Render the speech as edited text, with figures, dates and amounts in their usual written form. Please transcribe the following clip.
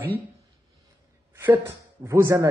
Faites vos analyses.